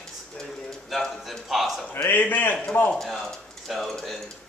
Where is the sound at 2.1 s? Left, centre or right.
Left.